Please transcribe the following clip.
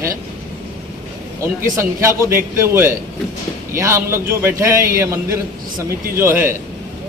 हैं। उनकी संख्या को देखते हुए यहाँ हम लोग जो बैठे हैं, ये मंदिर समिति जो है।